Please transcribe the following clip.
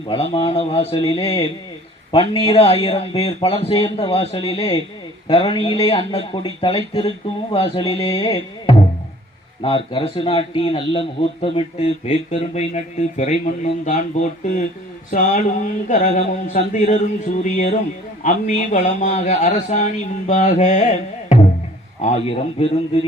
வளமான வாசலிலே 12,000 பேர் பலர் சேர்ந்த வாசலிலே தரணியிலே அன்னக்கொடி தலைத்திருக்கும் வாசலிலே நாற்கரசு நாட்டி நல்ல முகூர்த்தமிட்டு பேக்கரும்பை நட்டு பிறை மண்ணும் தான் போட்டு சாலும் கரகமும் சந்திரரும் சூரியரும் அம்மி வளமாக அரசாணி முன்பாக 1000 பெருந்திரி.